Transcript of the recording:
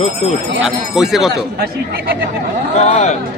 70। আর কইছে কত?